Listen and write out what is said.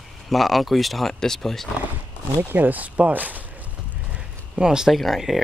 My uncle used to hunt this place. I think he had a spot. I'm not mistaken, right here.